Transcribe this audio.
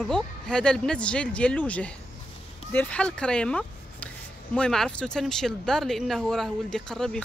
هذا البنات الجيل ديال الوجه، داير فحال الكريمة. المهم عرفتو تنمشي للدار لأنه راه ولدي قرب.